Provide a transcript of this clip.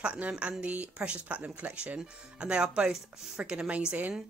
Platinum and the Precious Platinum collection, and they are both friggin' amazing.